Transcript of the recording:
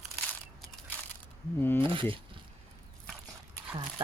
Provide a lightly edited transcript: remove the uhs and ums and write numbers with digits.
พี่ ค่ะ